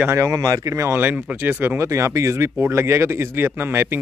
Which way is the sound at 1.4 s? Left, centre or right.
Right.